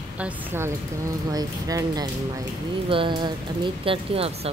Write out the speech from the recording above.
अस्सलाम वालेकुम my friend and my viewer, उम्मीद करती हूँ आप सब।